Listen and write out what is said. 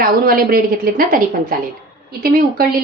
ब्राऊनवाले bread घेतलेत ना तरी पण चालेल. इथे मी उकडलेले.